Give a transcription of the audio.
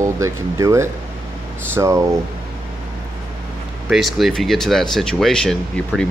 That can do it. So basically, if you get to that situation, you pretty